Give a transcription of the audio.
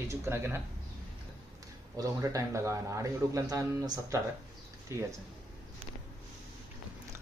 ᱦᱤᱡᱩᱜ ᱠᱟᱱᱟ ᱠᱤᱱ ᱦᱟᱸᱜ᱾ ᱟᱫᱷᱟ ᱜᱷᱚᱱᱴᱟ ᱴᱟᱭᱤᱢ ᱞᱟᱜᱟᱣ ᱮᱱᱟ᱾ ᱦᱟᱸᱰᱮᱧ ᱩᱰᱩᱠ ᱞᱮᱱ ᱛᱟᱦᱮᱱ 7ᱴᱟ ᱨᱮ, ᱴᱷᱤᱠ ᱟᱪᱷᱮ᱾